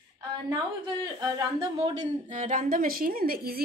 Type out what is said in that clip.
Now we will run the machine in the easy.